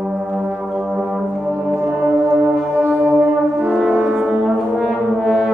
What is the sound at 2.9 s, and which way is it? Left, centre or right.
Music, centre.